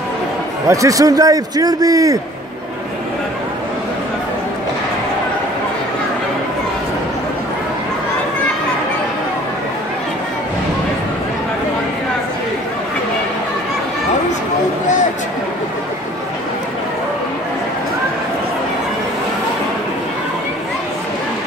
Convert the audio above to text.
Ať si sundají přilby!